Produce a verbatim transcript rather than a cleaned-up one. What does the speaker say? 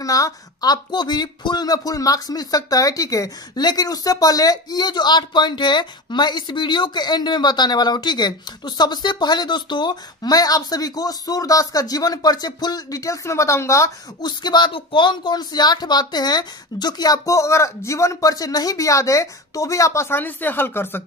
आपको भी फुल में फुल मार्क्स मिल सकता है, ठीक है। लेकिन उससे पहले ये जो आठ पॉइंट है मैं इस वीडियो के एंड में बताने वाला हूँ, ठीक है। तो सबसे पहले दोस्तों मैं आप सभी को सूरदास का जीवन परिचय फुल डिटेल्स में बताऊंगा। उसके बाद वो कौन कौन सी आठ बातें हैं जो कि आपको अगर जीवन परिचय नहीं भी याद है तो भी आप आसानी से हल कर सकते।